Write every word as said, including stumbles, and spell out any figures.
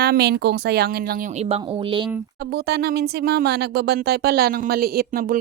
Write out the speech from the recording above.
Namin kung sayangin lang yung ibang uling. Abutan namin si Mama, nagbabantay pala ng maliit na.